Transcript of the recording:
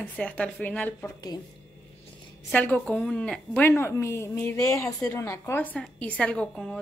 Hasta el final porque salgo con una... Bueno, mi idea es hacer una cosa y salgo con otra.